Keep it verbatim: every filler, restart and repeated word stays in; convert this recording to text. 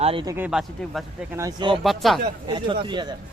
আর এটাকে বাছুরটা বাছুরটা কেনা হয়েছে ও বাচ্চা। ছত্রিশ হাজার।